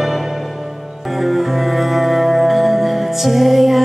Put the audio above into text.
A nadzieja.